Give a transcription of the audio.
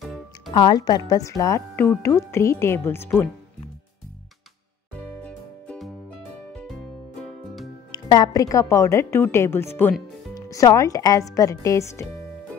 All purpose flour 2 to 3 tablespoon. Paprika powder 2 tablespoon. Salt as per taste.